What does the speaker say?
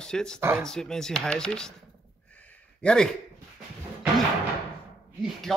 Jetzt, wenn sie heiß ist? Erich, ich glaube.